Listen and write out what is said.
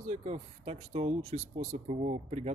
Так что лучший способ его приготовить.